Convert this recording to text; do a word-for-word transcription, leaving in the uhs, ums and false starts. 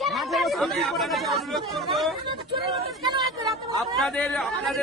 আমি আপনাদেরকে অনুরোধ করবো, আপনাদের আপনাদের।